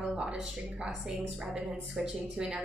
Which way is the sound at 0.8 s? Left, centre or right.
Centre.